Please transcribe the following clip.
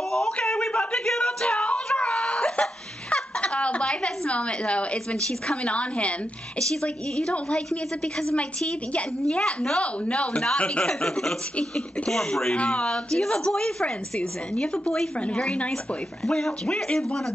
Okay, we about to get a towel dry. My best moment, though, is when she's coming on him, and she's like, you don't like me? Is it because of my teeth? Yeah, no, not because of the teeth. Poor Brady. Oh, You have a boyfriend, Susan. You have a boyfriend, a very nice boyfriend. Well, we're in one of